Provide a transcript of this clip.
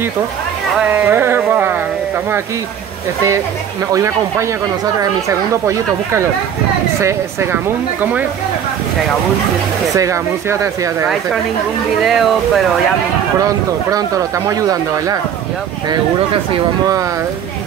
Epa, estamos aquí. Hoy me acompaña con nosotros en mi segundo pollito, búscalo. Segamun, ¿cómo es? Segamun 77. Segamun 77. No ha hecho ningún video, pero ya mismo. Pronto, pronto lo estamos ayudando, ¿verdad? Yep. Seguro que sí, vamos a...